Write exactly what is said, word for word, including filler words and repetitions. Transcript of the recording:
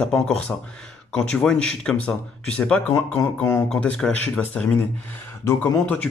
T'as pas encore ça. Quand tu vois une chute comme ça, tu sais pas quand, quand, quand, quand est-ce que la chute va se terminer. Donc comment toi tu